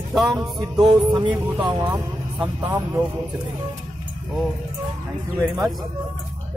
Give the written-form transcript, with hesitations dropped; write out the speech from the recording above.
सिद्धां सिद्धो समीभूतावां समताम योग उच्यते। Oh, thank you very much.